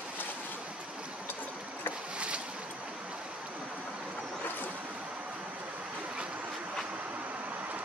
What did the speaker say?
(no speech)